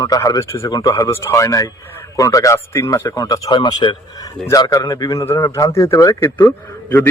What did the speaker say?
কোনটা হারভেস্ট হয়েছে, কোনটা হারভেস্ট হয় নাই, কোনটা গাছ 3 মাসের, কোনটা 6 মাসের, যার কারণে বিভিন্ন ধরনের ভ্রান্তি হতে পারে। কিন্তু যদি